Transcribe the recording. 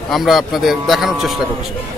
আমরা আপনাদের দেখানোর চেষ্টা করছি।